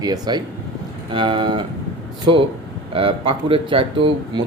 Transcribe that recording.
PSI। So পাকুড়ের চাইতেও।